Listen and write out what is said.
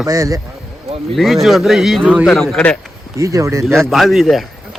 ಬಾಯಲ್ಲಿ. ಮೀಜು ಅಂದ್ರೆ ಈಜು ಅಂತ ನಮ್ಮ ಕಡೆ. ಈಜೆ ಹೊಡೆಯೋದು. ಇಲ್ಲೊಂದ್ ಬಾವಿ ಇದೆ.